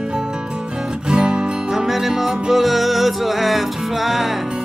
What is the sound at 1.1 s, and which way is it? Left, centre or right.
Music, centre.